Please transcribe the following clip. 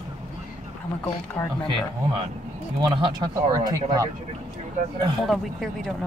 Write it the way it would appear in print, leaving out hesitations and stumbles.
I'm a gold card member. Okay, hold on. You want a hot chocolate or a cake pop? Hold on, we clearly don't know.